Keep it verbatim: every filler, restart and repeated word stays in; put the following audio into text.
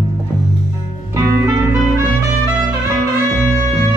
(no speech)